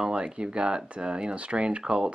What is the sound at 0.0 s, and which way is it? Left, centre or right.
Speech, right.